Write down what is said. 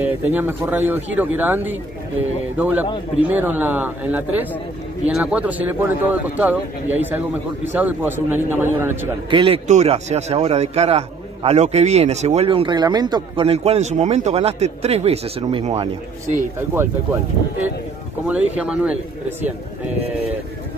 Tenía mejor radio de giro que era Andy, dobla primero en la 3 y en la 4 se le pone todo de costado y ahí salgo mejor pisado y puedo hacer una linda maniobra en la chicana. ¿Qué lectura se hace ahora de cara a lo que viene? Se vuelve un reglamento con el cual en su momento ganaste 3 veces en un mismo año. Sí, tal cual, tal cual. Como le dije a Manuel recién,